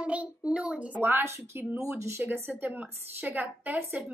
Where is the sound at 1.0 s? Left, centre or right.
Right.